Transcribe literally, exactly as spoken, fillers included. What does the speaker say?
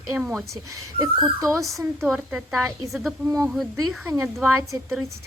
Емоцій. Екутосен тортета, і за допомогою дихання двадцять-тридцять.